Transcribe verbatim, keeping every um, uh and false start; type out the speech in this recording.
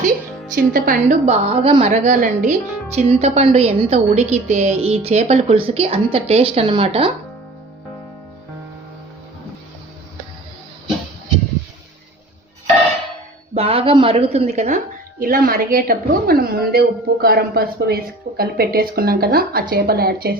చింతపండు బాగా మరగాలండి. చింతపండు ఎంత ఉడికితే ఈ చేపల పులుసుకి అంత టేస్ట్ అన్నమాట. బాగా మరుగుతుంది కదా. ఇలా మరిగేటప్పుడు మనం ముందే ఉప్పు, కారం, పసుపు వేసి కలిపి పెట్టేసుకున్నాం కదా, ఆ చేపలు యాడ్ చేసి.